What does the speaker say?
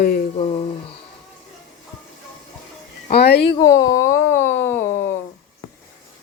아이고. 아이고.